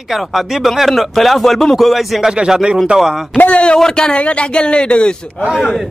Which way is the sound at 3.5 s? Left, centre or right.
Left.